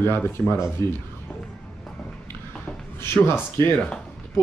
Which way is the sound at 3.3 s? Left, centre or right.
Left.